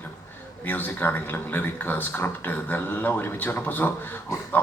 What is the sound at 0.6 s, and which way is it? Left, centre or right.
A man's voice, left.